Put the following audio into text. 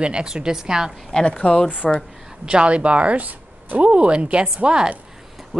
An extra discount and a code for Jolly Bars. Ooh, and guess what?